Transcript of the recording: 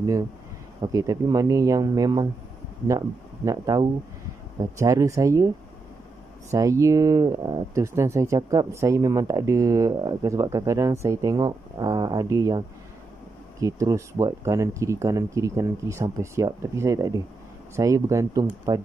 Okey, tapi mana yang memang nak tahu cara saya, terus terang saya cakap, saya memang tak ada, sebab kadang-kadang saya tengok ada yang okay, terus buat kanan kiri kanan kiri kanan kiri sampai siap. Tapi saya tak ada. Saya bergantung pada